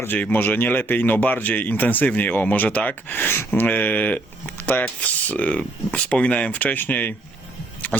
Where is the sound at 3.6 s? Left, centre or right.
Left.